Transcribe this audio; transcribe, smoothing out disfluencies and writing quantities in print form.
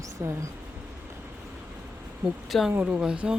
왔어요. 목장으로 가서.